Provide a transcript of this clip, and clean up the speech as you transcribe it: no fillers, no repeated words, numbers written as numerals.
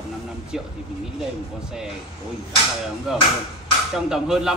55 triệu thì mình nghĩ đây một con xe cấu hình khá là đáng gờm luôn. Trong tầm hơn 5.